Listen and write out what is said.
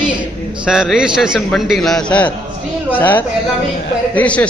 Sir, registration பண்ணிட்டீங்களா sir? Steel வந்து எல்லாமே இப்போ ரிஜிஸ்ட்ரேஷன்.